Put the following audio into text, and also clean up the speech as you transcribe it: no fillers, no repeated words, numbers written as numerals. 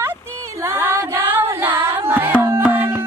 लगाउला माया।